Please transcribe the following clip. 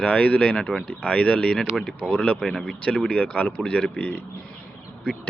నిరాయుధులైనటువంటి, ఆయుధాలు లేనటువంటి పౌరులపైన విచ్చలవిడిగా కాల్పులు జరిపి పిట్ట.